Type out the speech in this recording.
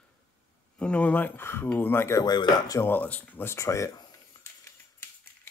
Oh no, we might get away with that. Do you know what? Let's try it.